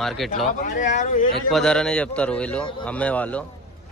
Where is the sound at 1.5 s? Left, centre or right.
Centre.